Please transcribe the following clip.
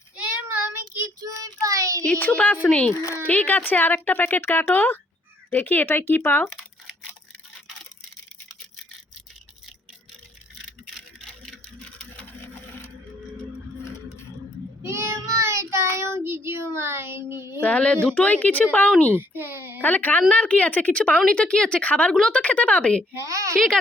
এ মা, আমি কিছুই পাইনি। কিছু পাসনি? ঠিক আছে, আর একটা প্যাকেট কাটো, দেখি এটাই কি পাও। এ মা, এটাইও কিছু পাইনি। তাহলে দুটোই কিছু পাওনি? হ্যাঁ। তাহলে কান্নার কি আছে? কিছু পাওনি তো কি হচ্ছে, খাবারগুলো তো খেতে পাবে। হ্যাঁ। ঠিক আছে।